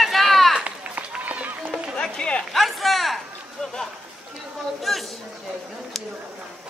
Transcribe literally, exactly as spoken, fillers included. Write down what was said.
ナイス。よし。